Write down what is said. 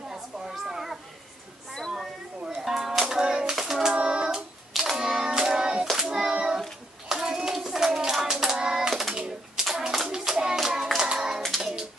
As far as our song for Flowers grow, flowers grow. Time to say I love you. Time to say I love you.